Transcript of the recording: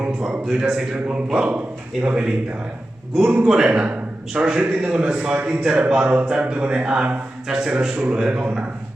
গুণফল, দুইটা সেটের গুণফল এভাবে লিখতে হয়, গুণ করে না সরাসরি 3 দুগুণে 6, 3 4 12, 4 দুগুণে 8, 4 4 16, এরকম না।